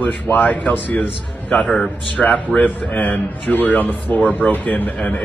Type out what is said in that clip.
Why Kelsey has got her strap ripped and jewelry on the floor broken and